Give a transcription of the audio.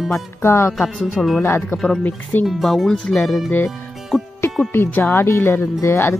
மட்கா கப்ஸ்ன்னு சொல்லுவோம்ல, அதுக்கப்புறம் மிக்சிங் பவுல்ஸ்லேருந்து குட்டி குட்டி ஜாடியிலேருந்து.